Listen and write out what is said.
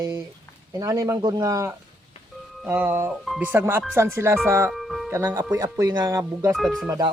Inani man gud nga bisag maapsan sila sa kanang apoy-apoy nga bugas pag sa.